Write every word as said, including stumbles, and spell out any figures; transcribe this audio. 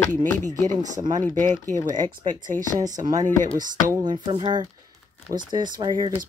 Maybe getting some money back here with expectations, some money that was stolen from her. What's this right here? This